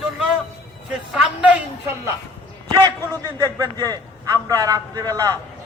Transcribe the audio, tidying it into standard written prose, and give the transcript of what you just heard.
জন্য সে সামনে ইনশাল্লাহ যে কোনো দিন দেখবেন যে আমরা রাত্রিবেলা।